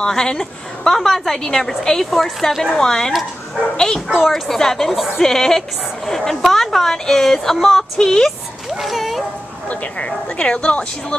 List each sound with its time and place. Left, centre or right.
0.0 s speech: centre
2.6 s speech: centre
6.0 s a sound: centre
6.5 s speech: centre
8.6 s speech: centre
9.7 s speech: left